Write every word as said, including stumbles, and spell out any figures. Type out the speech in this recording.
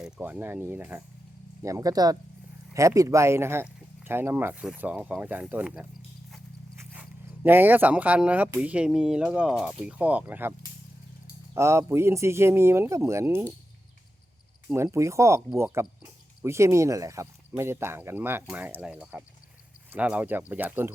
ก่อนหน้านี้นะฮะ เนี่ยมันก็จะแผลปิดใบนะฮะใช้น้ำหมักสูตรสองของอาจารย์ต้นนะ ยังไงก็สำคัญนะครับ ปุ๋ยเคมีแล้วก็ปุ๋ยคอกนะครับ เอ่อปุ๋ยอินทรีย์เคมีมันก็เหมือน เหมือนปุ๋ยคอกบวกกับปุ๋ยเคมีนั่นแหละครับ ไม่ได้ต่างกันมากมายอะไรหรอกครับ แล้วเราจะประหยัดต้น